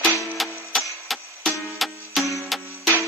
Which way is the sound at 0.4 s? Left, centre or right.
Centre.